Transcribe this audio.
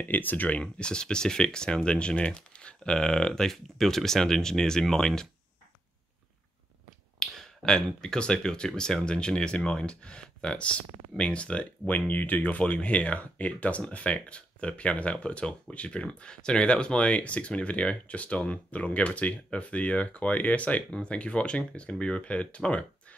It's a dream. It's a specific sound engineer. They've built it with sound engineers in mind. And because they've built it with sound engineers in mind, that means that when you do your volume here, it doesn't affect the piano's output at all, which is brilliant. So anyway, that was my 6-minute video just on the longevity of the Kawai ES8. And thank you for watching. It's going to be repaired tomorrow.